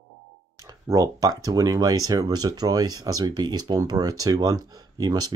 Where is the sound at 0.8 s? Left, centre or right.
Centre.